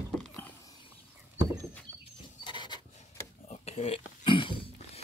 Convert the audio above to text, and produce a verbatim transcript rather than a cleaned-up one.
Okay.